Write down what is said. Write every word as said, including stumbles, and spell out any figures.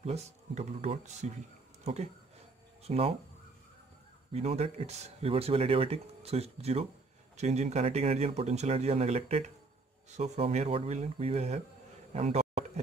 Plus W dot C V. Okay, so now we know that it's reversible adiabatic, so it's zero. Change in kinetic energy and potential energy are neglected. So from here what will we will have? M dot.